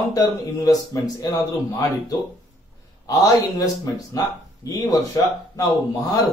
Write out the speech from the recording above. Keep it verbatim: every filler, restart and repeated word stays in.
Term investments ಏನಾದರೂ ಮಾಡಿದ್ದು, ಆ ಇನ್ವೆಸ್ಟ್ಮೆಂಟ್ಸ್ ನ ಈ ವರ್ಷ ನಾವು ಮಾರ.